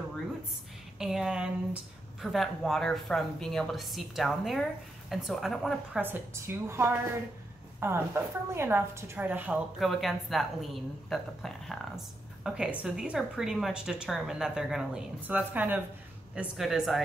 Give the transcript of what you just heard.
Roots and prevent water from being able to seep down there. And so I don't want to press it too hard, but firmly enough to try to help go against that lean that the plant has. Okay, so these are pretty much determined that they're gonna lean. So that's kind of as good as I